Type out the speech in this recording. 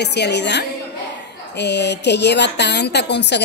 Especialidad que lleva tanta consagración.